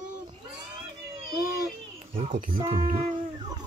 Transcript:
お絵かき見てみる？